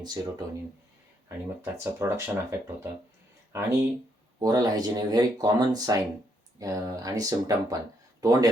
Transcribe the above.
Serotonin आणि मग त्याचं प्रोडक्शन अफेक्ट होतं. आणि ओरल हायजीन हे very common sine आणि सिम्पटम पण. तोंड.